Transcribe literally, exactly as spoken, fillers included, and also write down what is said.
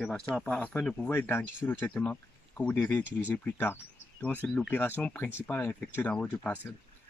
Afin de pouvoir identifier le traitement que vous devez utiliser plus tard. Donc c'est l'opération principale à effectuer dans votre parcelle.